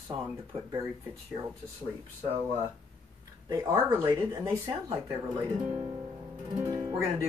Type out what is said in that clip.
Song to put Barry Fitzgerald to sleep. So they are related, and they sound like they're related. We're going to do